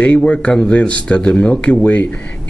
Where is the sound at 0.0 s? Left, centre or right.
Centre.